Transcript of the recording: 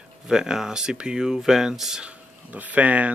CPU vents, the fan.